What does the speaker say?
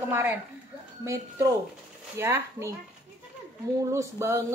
Kemarin Metro ya, nih mulus banget.